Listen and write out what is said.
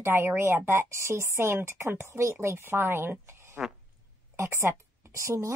Diarrhea, but she seemed completely fine, except she meowed.